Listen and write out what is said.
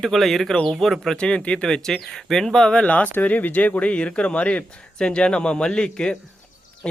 வீட்டுக்குள்ளே இருக்கிற ஒவ்வொரு பிரச்சனையும் தீர்த்து வச்சு வெண்பாவை லாஸ்ட் வரையும் விஜய் கூட இருக்கிற மாதிரி செஞ்ச நம்ம மல்லிக்கு.